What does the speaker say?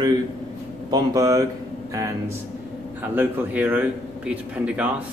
Bomberg and our local hero, Peter Prendergast.